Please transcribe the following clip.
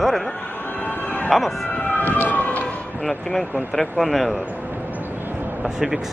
¿No? Vamos. Bueno, aquí me encontré con el Pacific.